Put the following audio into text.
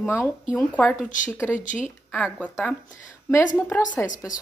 Limão e 1/4 de xícara de água, tá? Mesmo processo, pessoal.